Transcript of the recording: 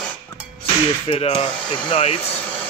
See if it ignites.